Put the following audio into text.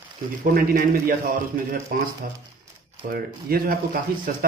क्योंकि 499 में दिया था और उसमें जो है 5 था, पर ये जो है आपको काफ़ी सस्ता।